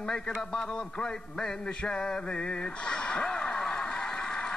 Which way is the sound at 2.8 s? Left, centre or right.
Left.